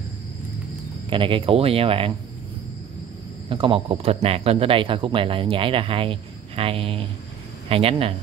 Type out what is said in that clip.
Cây này cây cũ thôi nha các bạn. Nó có một cục thịt nạc lên tới đây thôi, khúc này là nhảy ra hai nhánh nè.